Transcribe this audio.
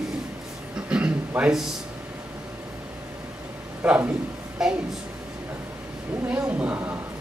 Mas, para mim, é isso. Não é uma.